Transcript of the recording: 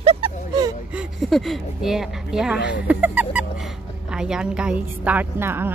Yeah. Ayan guys, start na ang